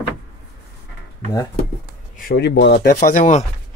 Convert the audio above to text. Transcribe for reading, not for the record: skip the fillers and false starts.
Né? Show de bola. Até fazer uma.